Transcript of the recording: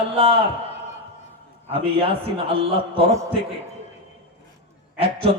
আল্লাহ, আমি ইয়াসিন আল্লাহর তরফ থেকে একজন।